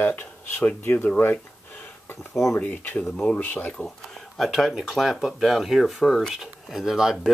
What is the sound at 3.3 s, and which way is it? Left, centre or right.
Speech, left.